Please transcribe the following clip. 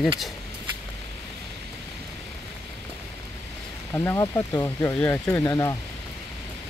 그렇지. 한양 아파트, 예, 저기 내놔.